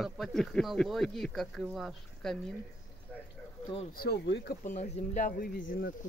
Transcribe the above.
По технологии, как и ваш камин. То все выкопано, земля вывезена.